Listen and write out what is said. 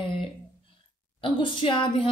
Angustiada em